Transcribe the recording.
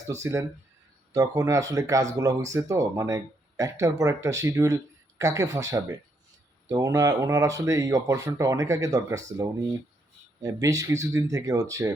ছিলেন, তখন আসলে কাজগুলো হয়েছে। তো মানে একটার পর একটা শিডিউল কাকে ফাঁসাবে। তো ওনার আসলে এই অপারেশনটা অনেক আগে দরকার ছিল। উনি বেশ কিছুদিন থেকে হচ্ছে।